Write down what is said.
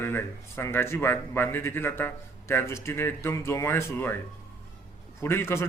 आहे. संघाची बांधणी देखील आता त्या दृष्टीने एकदम जोमाने सुरू आहे. पुढील कसोटी.